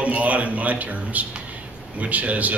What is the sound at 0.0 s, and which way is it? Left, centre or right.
A man's voice, right.